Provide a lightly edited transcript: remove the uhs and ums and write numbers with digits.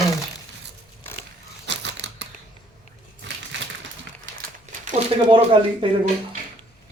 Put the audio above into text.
ওর থেকে বড় কালি, এই দেখুন।